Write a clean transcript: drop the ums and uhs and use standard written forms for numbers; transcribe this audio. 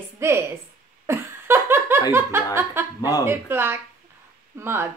Is this? A black mug. A black mug.